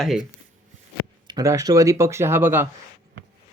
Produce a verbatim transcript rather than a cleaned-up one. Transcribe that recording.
आहे. राष्ट्रवादी पक्ष हा बघा.